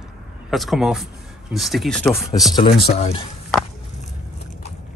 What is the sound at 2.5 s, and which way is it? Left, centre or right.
Speech, centre.